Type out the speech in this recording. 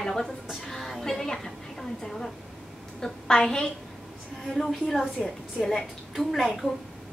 เราก็จะ ใช่ เฮ้ยเราอยากแบบให้กำลังใจว่าแบบ เออไปให้ ใช่ลูกที่เราเสียแรงทุ่มแรงทุ่ม